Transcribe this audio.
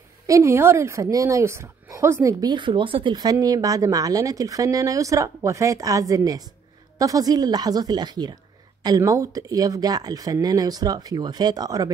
انهيار الفنانة يسرا، حزن كبير في الوسط الفني بعد ما أعلنت الفنانة يسرا وفاة أعز الناس. تفاصيل اللحظات الأخيرة. الموت يفجع الفنانة يسرا في وفاة أقرب.